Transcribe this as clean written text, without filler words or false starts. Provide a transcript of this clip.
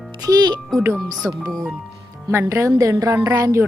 ที่อุดมสมบูรณ์ มันเริ่มเดินร่อนแรมอยู่